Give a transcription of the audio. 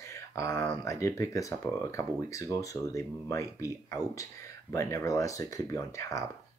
I did pick this up a couple weeks ago, so they might be out, but nevertheless, it could be on tap.